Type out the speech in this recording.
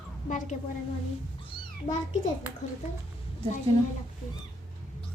बारक्या पोरांवानी. बारकीच आहेत ना खरं तर. जर चिनू. लागते.